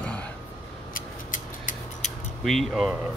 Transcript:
We are